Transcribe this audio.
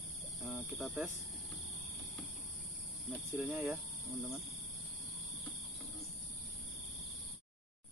Kita tes meat shieldnya ya teman-teman.